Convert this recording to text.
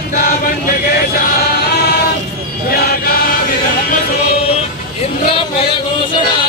ఇంద్రమయఘోషణ.